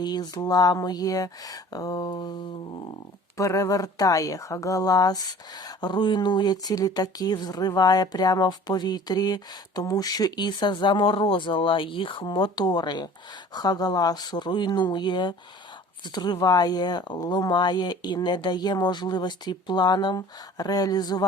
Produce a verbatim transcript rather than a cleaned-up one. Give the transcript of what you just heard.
Її зламує, е, перевертає Хагалас, руйнує ці літаки, взриває прямо в повітрі, тому що Іса заморозила їх мотори. Хагалас руйнує, взриває, ломає і не дає можливості планам реалізувати.